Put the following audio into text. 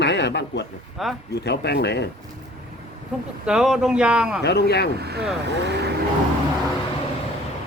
ไหนอ่ะบ้านกวดเนี่ย ฮะ อยู่แถวแปลงไหนอะ ทุกแถวดงยางอ่ะ แถวดงยาง เออ โอ้